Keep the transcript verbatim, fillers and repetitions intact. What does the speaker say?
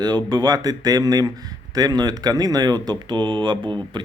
Оббивати темним, темною тканиною, тобто або.